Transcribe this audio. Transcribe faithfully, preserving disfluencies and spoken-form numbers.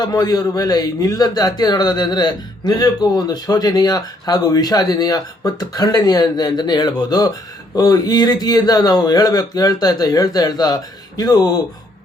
ಮೋದಿಯವರ ಮೇಲೆ ನಿಲ್ಲಂತೆ ಹತ್ಯೆ ನಡೆದಿದೆ ಅಂದರೆ ನಿಜಕ್ಕೂ ಒಂದು ಶೋಚನೀಯ ಹಾಗೂ ವಿಷಾದನೀಯ ಮತ್ತು ಖಂಡನೀಯ ಅಂತಲೇ ಹೇಳ್ಬೋದು. ಈ ರೀತಿಯಿಂದ ನಾವು ಹೇಳಬೇಕು, ಹೇಳ್ತಾ ಹೇಳ್ತಾ ಹೇಳ್ತಾ ಹೇಳ್ತಾ ಇದು.